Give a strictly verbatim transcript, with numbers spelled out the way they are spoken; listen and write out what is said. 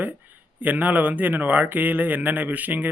என்னால் வந்து என்னோடய வாழ்க்கையில் என்னென்ன விஷயங்கள்.